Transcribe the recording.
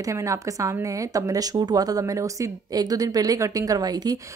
थे मैंने आपके सामने, तब मेरा शूट हुआ था, तब मैंने उसी 1-2 दिन पहले ही कटिंग करवाई थी।